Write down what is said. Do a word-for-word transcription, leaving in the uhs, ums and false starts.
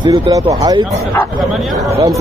صفر ثلاثة واحد خمسة.